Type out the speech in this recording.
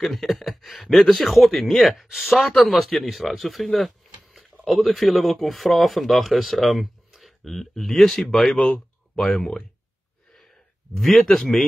Nee, dis nie God nie. Nee, Satan was teen Israel. So vriende, al wat ek vir julle wil kom vra vandag is, lees die Bybel baie mooi. Weet as